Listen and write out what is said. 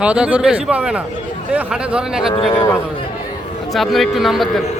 খাওয়া দাওয়া করবে? বেশি পাবে না, এই হাটে ধরেন এক দুটা করে পাওয়া যাবে। আচ্ছা, আপনার একটু নাম্বার দেন।